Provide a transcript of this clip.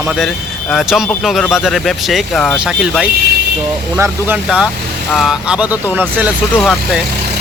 আমাদের চম্পকনগর বাজারের ব্যবসায়িক শাকিল ভাই। তো ওনার দোকানটা আপাতত ওনার ছেলে ছোটো হওয়াতে।